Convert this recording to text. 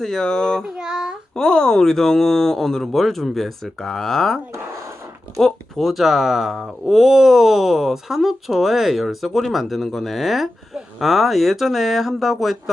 안녕하세요. 안녕하세요. 우리 동우 오늘은 뭘 준비했을까? 보자. 오, 산호초에 열쇠고리 만드는 거네. 네. 아, 예전에 한다고 했던.